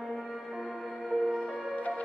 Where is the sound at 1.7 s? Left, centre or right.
Left.